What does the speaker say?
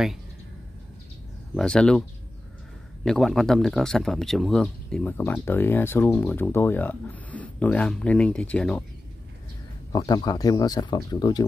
Và Zalo. Nếu các bạn quan tâm đến các sản phẩm trầm hương thì mời các bạn tới showroom của chúng tôi ở Nội Am, Lê Ninh, Thanh Trì, Hà Nội, hoặc tham khảo thêm các sản phẩm của chúng tôi trên.